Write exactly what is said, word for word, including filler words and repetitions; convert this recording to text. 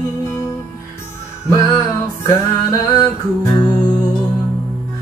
Maafkan aku.